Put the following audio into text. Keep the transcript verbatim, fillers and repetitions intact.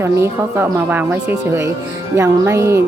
ตอนนี้เขาก็เอามาวางไว้เฉยๆ ยังไม่